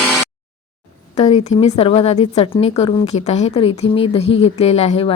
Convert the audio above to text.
तर इथे मी सर्वात आधी चटणी करून घेत आहे. तर इथे मी दही घेतलेलं आहे.